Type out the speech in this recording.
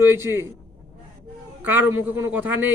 রয়েছে, কারো মুখে কোনো কথা নেই।